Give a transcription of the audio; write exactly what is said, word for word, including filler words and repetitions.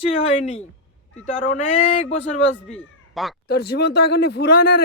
কিছুই হয়নি, তুই তো আর অনেক বছর বাঁচবি। তোর জীবন তো এখনই ফুরায় না রে।